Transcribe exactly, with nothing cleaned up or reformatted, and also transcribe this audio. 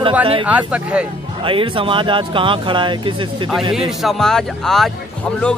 कुर्बानी आज तक है। अहीर समाज आज कहाँ खड़ा है, किस स्थिति में? अहीर समाज आज हम लोग।